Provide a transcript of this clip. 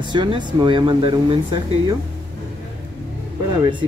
Me voy a mandar un mensaje yo para ver si